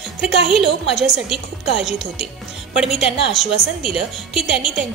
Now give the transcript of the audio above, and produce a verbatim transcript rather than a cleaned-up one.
तर काही लोक माझ्यासाठी खूप काळजीत होते, पण मी त्यांना आश्वासन दिलं की त्यांनी.